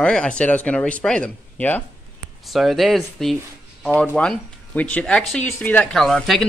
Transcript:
I said I was going to respray them, yeah? So there's the odd one, which it actually used to be that color. I've taken